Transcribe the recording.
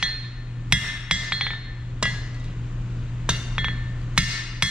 (no speech)